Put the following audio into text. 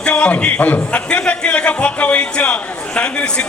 ఉద్యమానికి అత్యంత కీలక పాత్ర వహించిన నందిని.